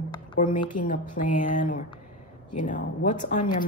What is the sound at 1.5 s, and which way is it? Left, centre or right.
A woman's voice, left.